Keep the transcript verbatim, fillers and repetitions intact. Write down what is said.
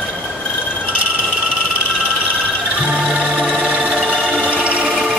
(no speech)